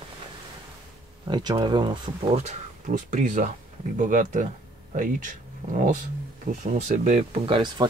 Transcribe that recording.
Aici mai avem un suport, plus priza e băgată aici, frumos, plus un USB în care se face.